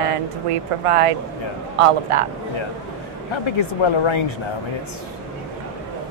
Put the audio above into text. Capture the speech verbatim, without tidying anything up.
And we provide Yeah. all of that. Yeah. How big is the Weller range now? I mean, it's...